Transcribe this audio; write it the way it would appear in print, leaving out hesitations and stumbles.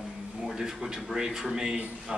More difficult to break for me.